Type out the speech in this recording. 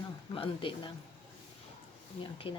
Maunti lang. Yung.